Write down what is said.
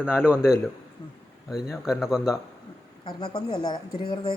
നാല് കൊന്തയല്ലോ. അത് കഴിഞ്ഞ് കരുണക്കൊന്ത. കരുണക്കൊന്തയല്ല, തിരുഹൃദയ.